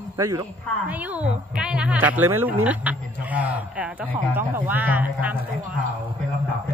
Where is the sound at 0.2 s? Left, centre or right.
Centre.